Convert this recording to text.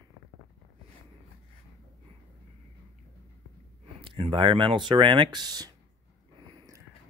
Environmental ceramics.